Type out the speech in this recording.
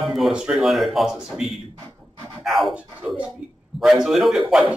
Them go in a straight line at a constant speed out, so to speak, right? So they don't get quite